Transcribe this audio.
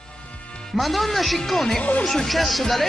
Madonna Ciccone, un successo da lei.